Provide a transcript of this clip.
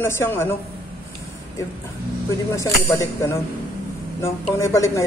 Na siyang ano, pwede mo na siyang ibalik, ganun. No? Pag naibalik na,